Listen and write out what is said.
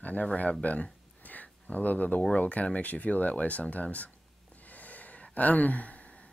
I never have been. Although the world kind of makes you feel that way sometimes.